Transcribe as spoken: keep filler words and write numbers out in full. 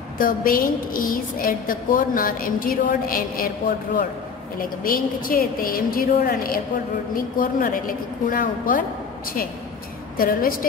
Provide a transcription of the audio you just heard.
The bank is at the corner M G Road and Airport Road. એટલે કે bank છે તે MG road અને એરપોર્ટ રોડની કોર્નર એટલે કે ખૂણા ઉપર છે. The railway.